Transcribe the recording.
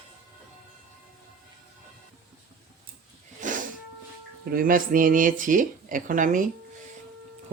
রুই মাছ নিয়ে নিয়েছি। এখন আমি